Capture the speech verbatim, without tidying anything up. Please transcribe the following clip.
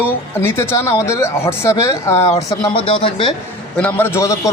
নিতে চান, আমাদের হোয়াটসঅ্যাপে হোয়াটসঅ্যাপ নাম্বার দেওয়া থাকবে, ওই নাম্বারে যোগাযোগ করবেন।